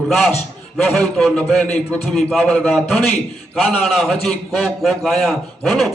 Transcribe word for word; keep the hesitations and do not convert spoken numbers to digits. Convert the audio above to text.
રાસ ન હોય તો નભે નહીં પૃથ્વી પાવરના ધણી. કાનાણા હજી કોક કોક આયા હોલો.